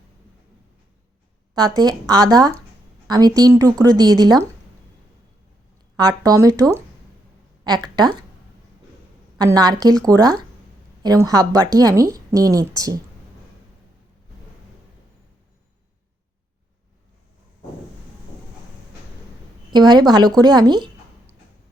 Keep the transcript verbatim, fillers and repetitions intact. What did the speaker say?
তাতে আদা আমি তিন টুকরো দিয়ে দিলাম, আর টমেটো একটা, আর নারকেল কোড়া এরকম হাফ বাটি আমি নিয়ে নিচ্ছি। এবারে ভালো করে আমি